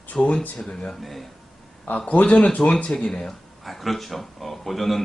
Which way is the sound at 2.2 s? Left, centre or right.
Left.